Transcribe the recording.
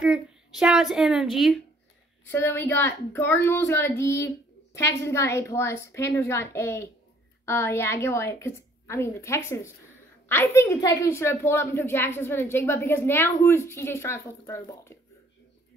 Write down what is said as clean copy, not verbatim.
Shout out to MMG. So then we got Cardinals got a D, Texans got an A plus, Panthers got an A. Yeah, I get why. Because, I mean, the Texans. I think the Texans should have pulled up and took Jaxon Smith-Njigba because now who is CJ Stroud supposed to throw the ball to?